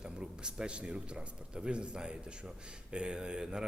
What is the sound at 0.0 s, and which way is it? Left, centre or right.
A man's voice, centre.